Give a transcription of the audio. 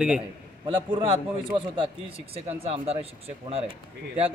आहे. मला पूर्ण आत्मविश्वास होता की शिक्षकांचा आमदार आहे, शिक्षक होणार आहे. त्या.